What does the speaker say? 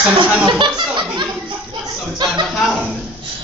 Sometime a horse I'll be, sometime a hound.